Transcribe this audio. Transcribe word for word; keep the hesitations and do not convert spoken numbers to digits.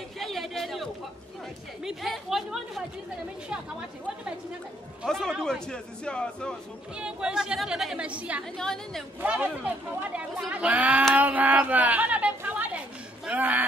Also do a cheers. You see ourselves.